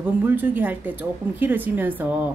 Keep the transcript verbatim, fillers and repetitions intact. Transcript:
물주기 할 때 조금 길어지면서.